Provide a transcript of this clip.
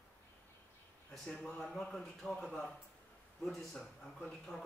I said, "Well, I'm not going to talk about Buddhism. I'm going to talk